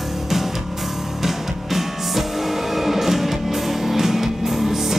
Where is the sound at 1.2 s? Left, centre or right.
Centre.